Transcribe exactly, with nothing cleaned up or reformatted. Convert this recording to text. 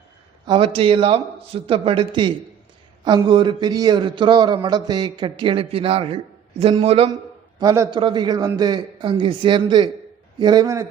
அவற்றையெல்லாம் சுத்தப்படுத்தி அங்கு ஒரு பெரிய ஒரு துறவற மடத்தை கட்டி எழுப்பினார்கள். இதன் மூலம் பல துறவிகள் வந்து அங்கு சேர்ந்து இறைவனை.